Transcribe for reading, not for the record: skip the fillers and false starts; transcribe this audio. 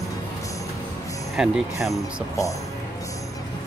Handycam Sport.